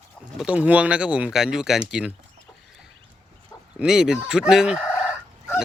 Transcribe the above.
บ่ต้องห่วงนะครับผมการอยู่การกิน นี่เป็นชุดหนึ่ง